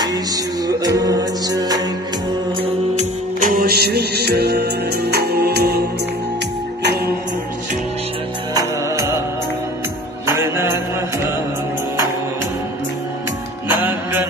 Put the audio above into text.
Jisu achaikha o swngcharo pohor chwngsakha mwnakma hao.